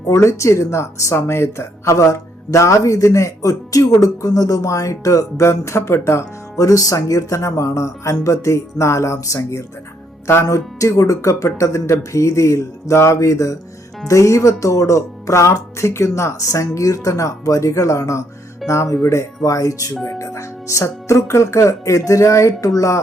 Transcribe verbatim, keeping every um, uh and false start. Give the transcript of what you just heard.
ഒളിച്ചിരുന്ന സമയത്ത് അവർ ദാവീദിനെ ഒറ്റുകൊടുക്കുന്നതുമായിട്ട് ബന്ധപ്പെട്ട ഒരു സങ്കീർത്തനമാണ് അൻപത്തി നാലാം സങ്കീർത്തനം. താൻ ഒറ്റുകൊടുക്കപ്പെട്ടതിന്റെ ഭീതിയിൽ ദാവീദ് ദൈവത്തോട് പ്രാർത്ഥിക്കുന്ന സങ്കീർത്തന വരികളാണ് നാം ഇവിടെ വായിച്ചു കേട്ടത്. ശത്രുക്കൾക്ക് എതിരായിട്ടുള്ള.